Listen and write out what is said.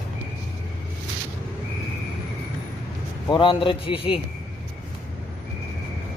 400cc.